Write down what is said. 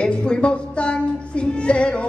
Fuimos tan sinceros.